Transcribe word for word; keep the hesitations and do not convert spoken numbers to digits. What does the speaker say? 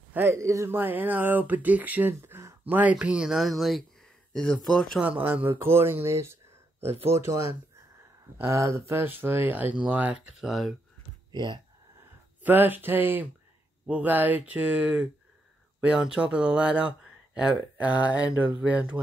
Hey, this is my N R L prediction, my opinion only. This is the fourth time I'm recording this. The fourth time. Uh, the first three I didn't like, so yeah. First team will go to be on top of the ladder at uh, end of round twenty.